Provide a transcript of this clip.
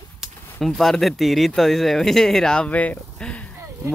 Un par de tiritos, dice, mira, ve.